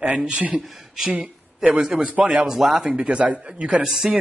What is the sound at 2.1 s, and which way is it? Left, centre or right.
Speech, right.